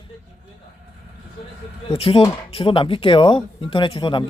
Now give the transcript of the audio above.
그 주소 남길게요. 인터넷 주소.